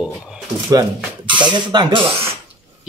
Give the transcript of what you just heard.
Tuban. Bukanya tetangga, Pak.